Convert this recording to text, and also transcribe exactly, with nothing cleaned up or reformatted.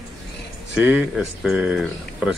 Sí, este,